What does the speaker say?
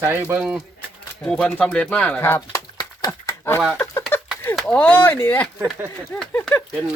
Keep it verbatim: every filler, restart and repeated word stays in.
ใช้เบิง ผู้เพิ่นสำเร็จมาแหละครับ เพราะว่า โอ้ยนี่แหละ เป็น